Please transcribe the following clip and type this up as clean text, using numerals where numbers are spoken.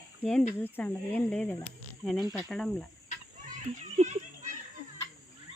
ఏంది చూస్తాను? ఏం లేదు ఇక్కడ, నేనేం పెట్టడంలా.